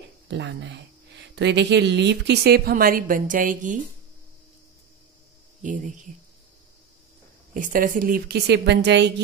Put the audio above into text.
लाना है। तो ये देखिए लीफ की शेप हमारी बन जाएगी। ये देखिए इस तरह से लीफ की शेप बन जाएगी।